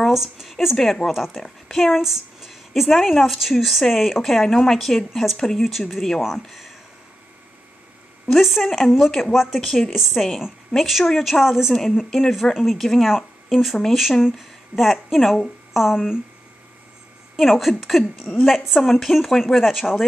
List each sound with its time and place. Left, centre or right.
0.0 s speech: centre
0.7 s a woman's voice: centre
8.4 s a woman's voice: centre
8.6 s a woman's voice: centre
9.2 s a woman's voice: centre
17.4 s a woman's voice: centre